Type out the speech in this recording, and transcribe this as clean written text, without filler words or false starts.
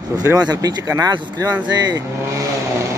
Suscríbanse al pinche canal, suscríbanse.